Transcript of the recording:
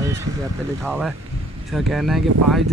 इसको कहते लिखा हुआ है। इसका कहना है कि 5।